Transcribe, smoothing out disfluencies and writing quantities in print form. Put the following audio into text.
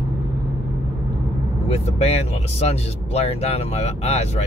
With the band, well, the sun's just blaring down in my eyes right